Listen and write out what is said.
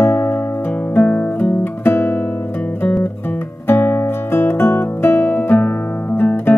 (no speech)